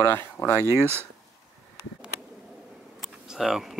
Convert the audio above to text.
What I use. So